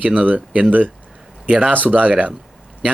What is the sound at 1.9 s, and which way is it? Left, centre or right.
Speech, right.